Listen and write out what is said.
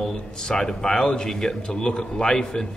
Side of biology and get them to look at life. And